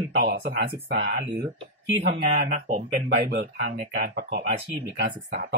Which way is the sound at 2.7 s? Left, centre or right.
Right.